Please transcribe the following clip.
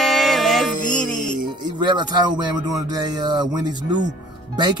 Let's get it. You read the title, man. We're doing today, Wendy's new bacon.